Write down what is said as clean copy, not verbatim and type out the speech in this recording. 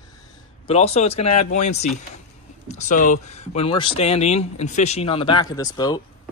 But also it's gonna add buoyancy. So when we're standing and fishing on the back of this boat,